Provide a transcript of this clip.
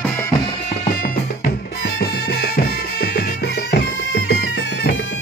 (no speech)